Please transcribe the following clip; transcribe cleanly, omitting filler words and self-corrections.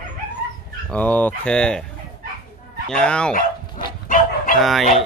โอเค ยาว ให้